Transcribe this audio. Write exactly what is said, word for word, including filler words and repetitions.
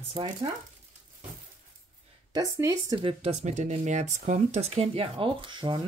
Weiter. Das nächste W I P, das mit in den März kommt, das kennt ihr auch schon.